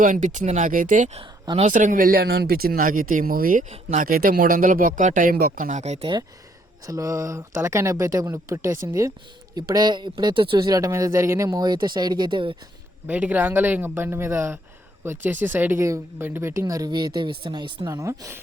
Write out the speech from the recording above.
అనిపించింది నాకైతే. అనవసరంగా వెళ్ళాను అనిపించింది నాకైతే ఈ మూవీ. నాకైతే 300 బొక్క, టైం బొక్క. నాకైతే అసలు తలకాయ నొప్పి అయితే పుట్టేసింది. ఇప్పుడైతే చూసి రావడం అయితే జరిగింది. మూవీ అయితే సైడ్కి అయితే బయటికి రాగానే ఇంకా బండి మీద వచ్చేసి సైడ్కి బండి పెట్టి ఇంకా రివ్యూ అయితే ఇస్తున్నాను.